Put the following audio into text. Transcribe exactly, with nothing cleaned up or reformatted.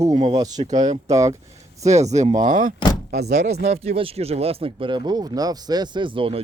Гума вас чекає. Так, це зима. А зараз на автівочці вже власник перебув на все сезон.